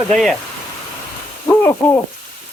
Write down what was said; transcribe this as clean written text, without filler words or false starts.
જઈએ.